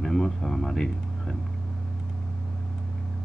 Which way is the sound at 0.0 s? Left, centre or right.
Centre.